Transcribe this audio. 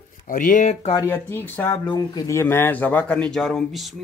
और ये कारी अतीक साहब लोगों के लिए मैं ज़बह करने जा रहा हूँ।